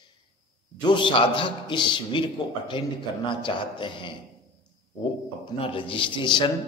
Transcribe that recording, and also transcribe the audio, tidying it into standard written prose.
जो साधक इस शिविर को अटेंड करना चाहते हैं वो अपना रजिस्ट्रेशन।